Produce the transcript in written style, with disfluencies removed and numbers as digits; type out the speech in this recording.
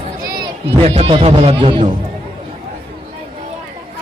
দু একটা কথা বলার জন্য।